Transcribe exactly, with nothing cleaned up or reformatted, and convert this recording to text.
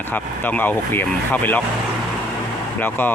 ครับ ต้องเอาหกเหลี่ยมเข้าไปล็อก แล้วก็